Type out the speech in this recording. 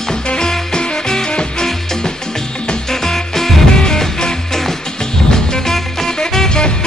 (no speech)